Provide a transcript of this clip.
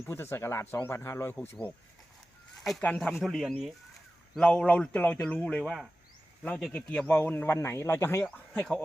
พุทธศักราช 2566 ไอ้การทำทุเรียนนี้ เราจะรู้เลยว่า เราจะเก็บเกี่ยววันไหน เราจะให้เขา